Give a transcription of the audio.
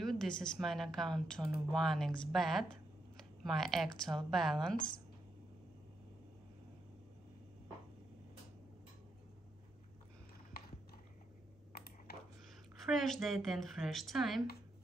This is my account on 1xBet, my actual balance. Fresh date and fresh time.